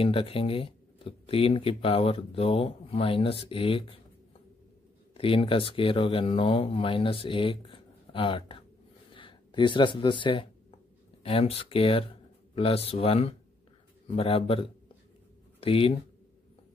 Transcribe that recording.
रखेंगे तो 3 की पावर 2 माइनस 1, 3 का स्क्वायर हो गया 9 माइनस 1 8। तीसरा सदस्य m square plus 1 बराबर 3।